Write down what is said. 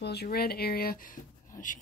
Well as your red area.